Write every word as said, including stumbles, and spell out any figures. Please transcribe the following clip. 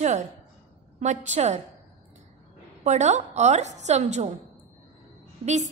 मच्छर। पढ़ो और समझो।